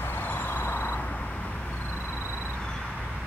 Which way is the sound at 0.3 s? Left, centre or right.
Left.